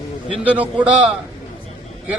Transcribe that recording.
ಹಿಂದೆನೂ ಕೂಡ.